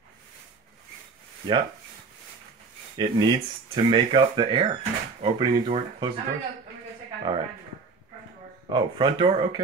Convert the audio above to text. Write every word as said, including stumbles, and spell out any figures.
Yep. It needs to make up the air. Opening a door, close the door. I'm gonna go, I'm gonna go check out the All right. front door. Front door. Oh, front door? Okay.